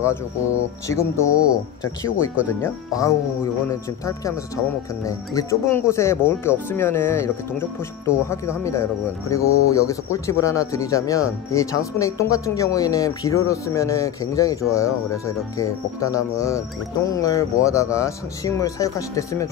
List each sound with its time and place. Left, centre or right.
0.8 s speech: centre
2.0 s speech: left
2.6 s speech: centre
5.0 s speech: centre
8.3 s speech: centre